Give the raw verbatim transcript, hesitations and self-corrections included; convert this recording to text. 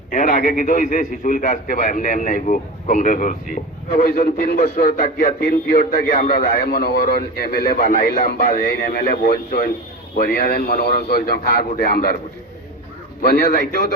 এর আগে কি হয়েছে শিশুল কাজকে বা এমনি এমনি এগো কংগ্রেসের সিট কইছেন তিন বছর তাকিয়া তিন পিরিয়ড তাকিয়া আমরা যাই মনে করেন M L A বানাইলাম বা এই M L A বলছেন বনিয়া দেন মনে করেন চলছেন খার বুটে আমরার বুটে বনিয়া যাইতেও তো।